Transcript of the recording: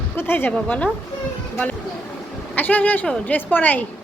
কোথায় যাবো বলো? বলো, আসো আসো আসো, ড্রেস পরাই।